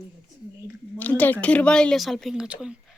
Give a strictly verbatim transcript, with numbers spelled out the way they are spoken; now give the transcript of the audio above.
ಅಂತ ಕಿರ್ಬಾಳಿಲ್ಲ ಸ್ವಲ್ಪ ಹಿಂಗೆ ಹಚ್ಕೊಂಡು.